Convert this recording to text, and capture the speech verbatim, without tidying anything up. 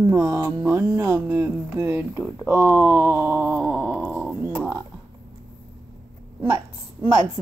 Mama, name bedut. Oh, mutz, mutz.